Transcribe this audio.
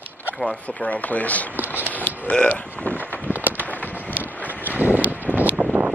Come on, flip around, please. Ugh.